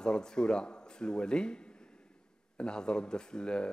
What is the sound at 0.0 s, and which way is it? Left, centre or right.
A man's voice, centre.